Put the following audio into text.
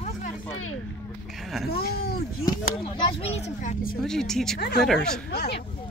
God. Guys, we need some practice. What did you teach quitters?